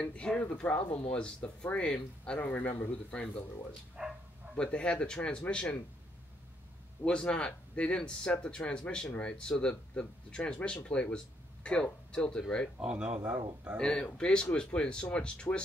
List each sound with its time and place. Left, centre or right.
0.0 s speech: centre
2.3 s speech: left
4.0 s bow-wow: centre
4.6 s speech: centre
7.1 s speech: centre
12.8 s speech: centre
13.7 s speech: centre